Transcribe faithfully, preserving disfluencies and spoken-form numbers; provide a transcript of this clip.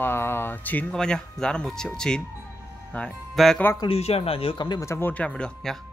chín các bác nhá, giá là một triệu chín. Đấy. Về các bác lưu cho em là nhớ cắm điện một trăm vôn cho em là được nhá.